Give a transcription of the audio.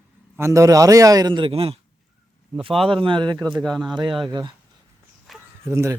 அந்த ஒரு அறையாக இருந்திருக்குமே, இந்த ஃபாதர் மேலே இருக்கிறதுக்கான அறையாக இருந்திருக்கு.